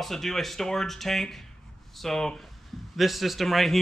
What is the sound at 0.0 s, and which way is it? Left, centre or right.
Speech, centre.